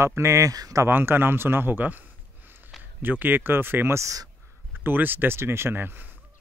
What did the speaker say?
आपने तवांग का नाम सुना होगा, जो कि एक famous tourist destination है।